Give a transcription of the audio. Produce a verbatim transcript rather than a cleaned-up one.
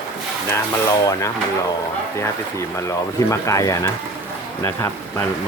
นะมารอนะมารอตีห้าตีสี่มารอบางทีมาไกลอะนะ นะครับมา